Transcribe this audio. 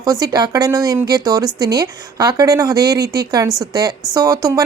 Opposite ಆ ಕಡೆನೂ ನಿಮಗೆ ತೋರಿಸ್ತೀನಿ, ಆ ಕಡೆನೂ ಅದೇ ರೀತಿ ಕಾಣಿಸುತ್ತೆ. ಸೊ ತುಂಬ.